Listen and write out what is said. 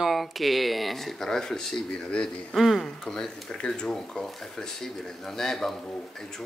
Che... Sì, però è flessibile, vedi? Perché il giunco è flessibile, non è bambù, è giunco.